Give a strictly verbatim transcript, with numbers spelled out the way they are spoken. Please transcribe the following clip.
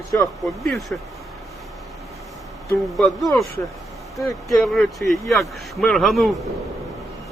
Рычаг побільше, труба довше. Ти, короче, як шмерганув.